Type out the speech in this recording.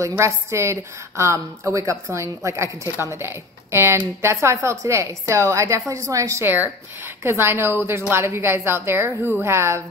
Rested. I wake up feeling like I can take on the day. And that's how I felt today. So I definitely just want to share, because I know there's a lot of you guys out there who have